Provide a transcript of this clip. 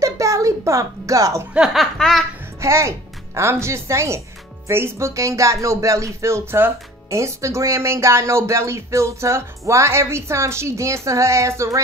The belly bump go? Hey, I'm just saying. Facebook ain't got no belly filter. Instagram ain't got no belly filter. Why every time she dancing her ass around,